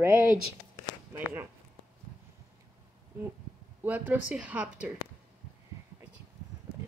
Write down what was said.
Red, mas não. O Atrociraptor. Aqui.